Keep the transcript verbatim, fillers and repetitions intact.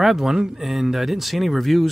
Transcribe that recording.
Grabbed one and I didn't see any reviews.